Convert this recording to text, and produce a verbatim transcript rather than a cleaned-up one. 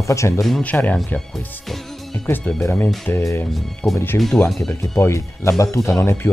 Facendo rinunciare anche a questo. E questo è veramente, come dicevi tu, anche perché poi la battuta non è più